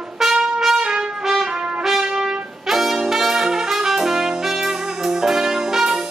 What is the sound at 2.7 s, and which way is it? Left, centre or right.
Brass instrument, centre.